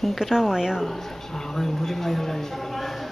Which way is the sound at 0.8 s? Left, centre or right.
Centre.